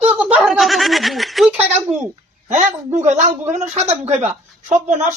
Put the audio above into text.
তুই বাহির গাও গু গু তুই খাইগা গু। হ্যাঁ, গু খাই, লাল গু খাইবা না সাদা গু খাইবা? সব।